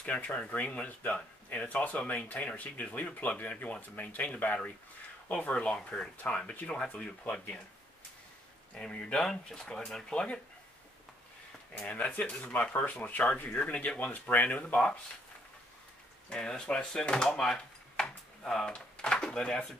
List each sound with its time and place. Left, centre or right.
0.0 s speech: left
8.7 s speech: centre
11.7 s speech: left
16.3 s speech: centre